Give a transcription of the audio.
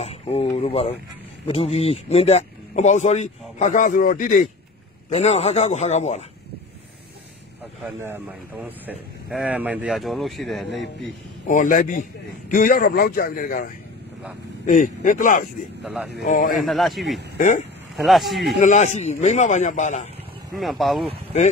ဟိုတို့ပါတော့မတူပီမင်းတပ်မဟုတ်ပါဘူး sorry ဟာခါဆိုတော့တိတိဘယ်နာဟာခါကိုဟာခါပေါ်လား အခါနဲ့မိုင်30အဲမိုင်100ကျော်လို့ရှိတယ်လိပ်ပြီး အော်လိုက်ပြီးဒီရောက်တော့ဘယ်လောက်ကြာပြီလဲတကား တလား အေးတလားရှိသေး တလားရှိသေးတယ်နှစ်လရှိပြီ ဟမ် နှစ်လရှိပြီ နှစ်လရှိပြီမိမဘာညာပါလား မပါဘူး။ အေး။